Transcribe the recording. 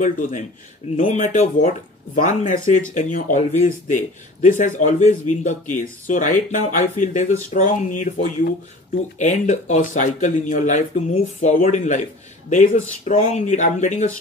To them. No matter what, one message and you're always there. This has always been the case. So right now I feel there's a strong need for you to end a cycle in your life, to move forward in life. There is a strong need. I'm getting a